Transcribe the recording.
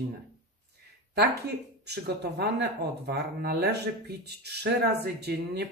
Taki przygotowany odwar należy pić 3 razy dziennie.